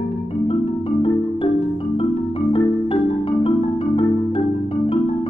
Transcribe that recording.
(no speech)